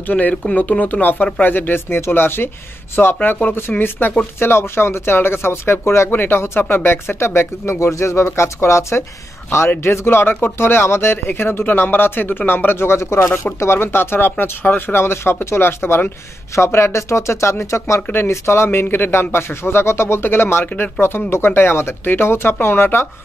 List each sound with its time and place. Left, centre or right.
0.0 s speech: left
6.0 s speech: left
16.5 s speech: left
18.0 s speech: left
18.3 s speech: left